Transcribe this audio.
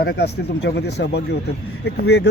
असतील तुमच्यामध्ये सहभागी होतील. एक वेगळं.